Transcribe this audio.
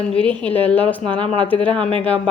ಬಂದ್ವಿ ರೀ. ಇಲ್ಲಿ ಎಲ್ಲರೂ ಸ್ನಾನ ಮಾಡತ್ತಿದ್ರು. ಆಮ್ಯಾಗ.